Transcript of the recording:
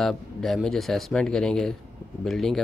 आप damage assessment करेंगे building का।